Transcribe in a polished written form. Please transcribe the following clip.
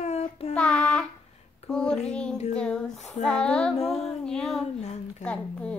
Ku rindu selalu menyenangkanmu.